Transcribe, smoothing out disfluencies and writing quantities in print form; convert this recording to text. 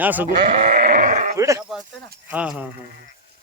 असं वेड. हा हा हा.